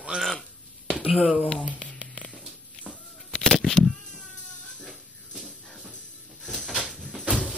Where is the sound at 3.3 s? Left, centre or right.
Centre.